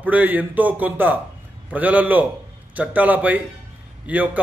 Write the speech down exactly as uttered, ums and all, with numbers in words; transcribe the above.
అప్పుడే ఎంతో కొంత ప్రజలలో చట్టాలపై ఈ యొక్క.